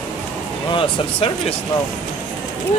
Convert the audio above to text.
Ah, self-service now.